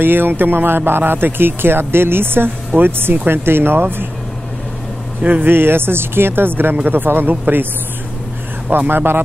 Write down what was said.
Aí tem uma mais barata aqui que é a Delícia, 8,59. Deixa eu ver, essas de 500 gramas que eu tô falando o preço. Ó, a mais barata.